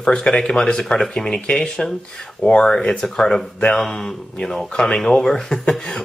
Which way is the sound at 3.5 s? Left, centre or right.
Left.